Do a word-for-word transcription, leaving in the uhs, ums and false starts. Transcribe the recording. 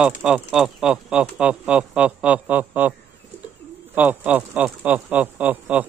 Oh, oh, oh, oh, oh, oh, oh, oh, oh, oh, oh. Oh, oh, oh, oh, oh, oh, oh.